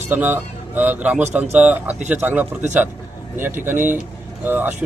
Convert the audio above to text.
असताना ग्रामस्थांचा अतिशय चांगला प्रतिसाद आणि या ठिकाणी अश्विन.